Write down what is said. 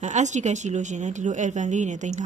SD ကရှိလို့ရှိရင်လည်းဒီလို album လေးတွေနဲ့တင်ထား။